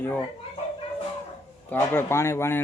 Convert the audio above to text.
જો તો આપણે પાણી પાણી.